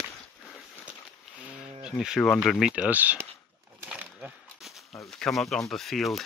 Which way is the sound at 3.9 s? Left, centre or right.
Centre.